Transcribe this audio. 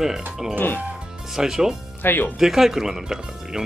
ね、最初、はいよ。でかい車乗りたかったんですよ。